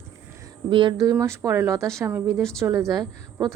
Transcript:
বিয়ের 2 মাস পরে লতার স্বামী বিদেশ চলে যায়।